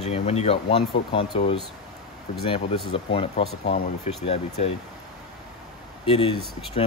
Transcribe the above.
And when you got 1 foot contours, for example, this is a point at Proserpine where we fish the ABT, it is extremely